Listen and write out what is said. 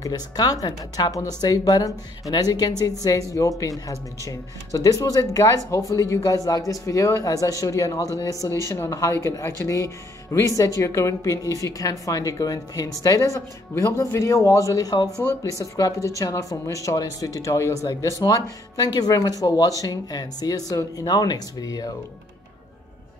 Account and tap on the save button, and as you can see, it says your PIN has been changed. So this was it, guys. Hopefully you guys like this video, as I showed you an alternative solution on how you can actually reset your current PIN if you can't find your current PIN status. We hope the video was really helpful. Please subscribe to the channel for more short and sweet tutorials like this one. Thank you very much for watching, and see you soon in our next video.